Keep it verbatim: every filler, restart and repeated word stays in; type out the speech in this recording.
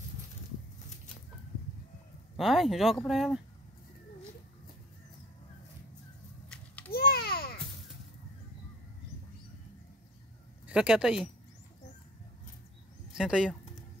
Vai, joga pra ela. Yeah! Fica quieta aí. Senta aí, ó.